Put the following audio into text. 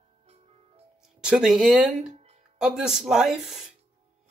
To the end of this life?